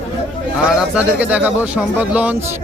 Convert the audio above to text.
আর আপনাদেরকে দেখাবো সম্পদ লঞ্চ।